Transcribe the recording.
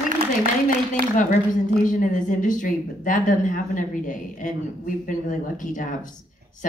We can say many, many things about representation in this industry, but that doesn't happen every day. And we've been really lucky to have